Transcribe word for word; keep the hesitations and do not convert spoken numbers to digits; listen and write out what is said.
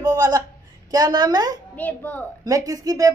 वो वाला क्या नाम है? बेबो। मैं किसकी बेबो?